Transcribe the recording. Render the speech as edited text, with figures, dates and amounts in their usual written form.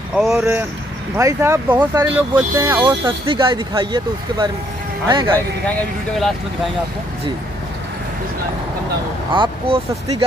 और भाई साहब बहुत सारे लोग बोलते हैं और सस्ती गाय दिखाइए, तो उसके बारे में हैं गाय? दिखाएंगे अभी वीडियो के लास्ट में दिखाएंगे आपको। जी, आपको सस्ती।